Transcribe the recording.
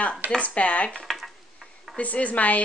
Out this bag. This is my